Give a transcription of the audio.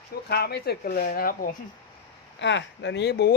ลูกค้าไม่สึกกันเลยนะครับผม อ่ะตอนนี้บู